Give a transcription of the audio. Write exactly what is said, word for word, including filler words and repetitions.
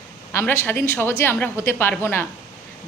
আমরা স্বাধীন সহজে আমরা হতে পারবো না।